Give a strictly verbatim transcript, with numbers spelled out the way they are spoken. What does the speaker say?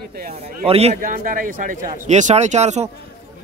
और ये जानदार है, ये साढ़े चार सौ। ये साढ़े चार सौ।